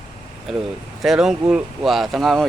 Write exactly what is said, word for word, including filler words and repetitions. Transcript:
အဲ့လိုဆယ်လုံးကိုဟိုဟာဆယ့်ငါးလုံး။